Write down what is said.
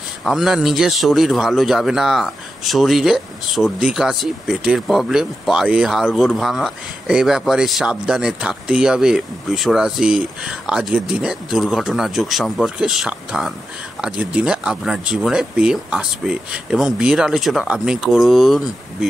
আপনার নিজের শরীর ভালো যাবে না। শরীরে সর্দি কাশি, পেটের প্রবলেম, পায়ে হাড়গোড় ভাঙা, এই ব্যাপারে সাবধানে থাকতেই হবে বৃষরাশি। আজকের দিনে দুর্ঘটনা যোগ সম্পর্কে সাবধান। আজকের দিনে আপনার জীবনে প্রেম আসবে এবং বিয়ের আলোচনা আপনি করুন।